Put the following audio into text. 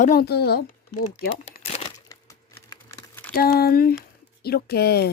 바로 한번 뜯어서 먹어볼게요. 짠! 이렇게.